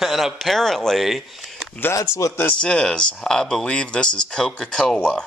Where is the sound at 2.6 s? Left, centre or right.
Centre.